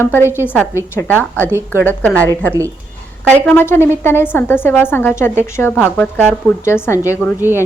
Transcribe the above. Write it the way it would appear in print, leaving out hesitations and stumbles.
परंपरेची सात्विक छटा अधिक गडद करणारी ठरली. कार्यक्रमाच्या निमित्ताने संत सेवा संघाचे अध्यक्ष भागवतकार पूज्य संजय गुरुजी.